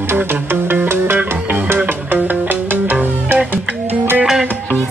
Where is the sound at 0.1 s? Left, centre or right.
Right.